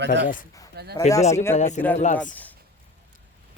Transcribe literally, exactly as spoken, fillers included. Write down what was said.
ప్రజా పెద్దిరాజు ప్రజా singer vlogs.